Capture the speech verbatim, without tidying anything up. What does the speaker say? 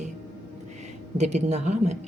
Де під ногами.